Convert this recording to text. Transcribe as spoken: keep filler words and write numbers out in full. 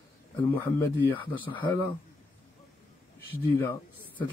المحمدية أحد عشر حالة، جديدة ستة.